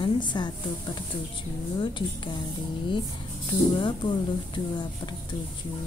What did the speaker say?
1/7 dikali 22/7.